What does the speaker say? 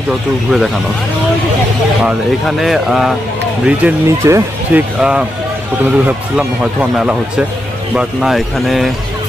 যতটুকু ঘুরে দেখানো। আর এখানে ব্রিজের নিচে ঠিক প্রথমে তো ভাবছিলাম হয়তো মেলা হচ্ছে, বাট না, এখানে।